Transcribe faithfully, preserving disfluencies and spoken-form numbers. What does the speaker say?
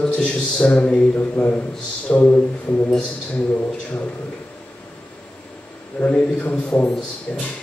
Surreptitious serenade of moments stolen from the messy tangle of childhood. Let me become formless again.